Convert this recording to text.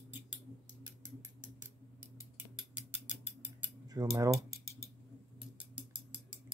It's real metal.